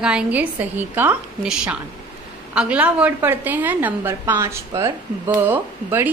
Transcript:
लगाएंगे सही का निशान। अगला वर्ड पढ़ते हैं नंबर 5 पर, ब बड़ी।